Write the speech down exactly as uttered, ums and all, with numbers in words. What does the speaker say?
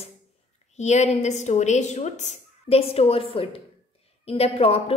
Here in the storage roots, they store food. In the prop